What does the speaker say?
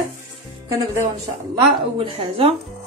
كنبداو ان شاء الله. أول حاجة.